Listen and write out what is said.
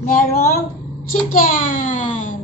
Merong chicken.